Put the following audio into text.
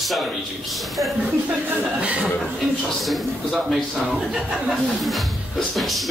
Celery juice. Interesting as that may sound, especially.